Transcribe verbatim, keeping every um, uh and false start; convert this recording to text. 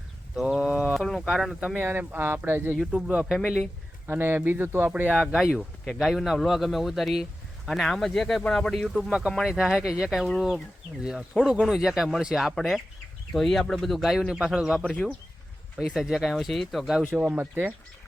તો અસલનું કારણ તમે અને આપણે જે યુટ્યુબ ફેમિલી અને બીજું તો આપણે આ ગાયું કે ગાયુંના વ્લોગ અમે ઉતારી અને આમાં જે કંઈ પણ આપણે યુટ્યુબમાં કમાણી થાય કે જે કાંઈ ઓલું થોડું ઘણું જે કાંઈ મળશે આપણે, તો એ આપણે બધું ગાયોની પાછળ જ વાપરશું. પૈસા જે કાંઈ આવશે એ તો ગાયું સેવામાં જ તે.